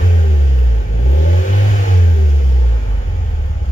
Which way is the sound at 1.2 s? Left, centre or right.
Left.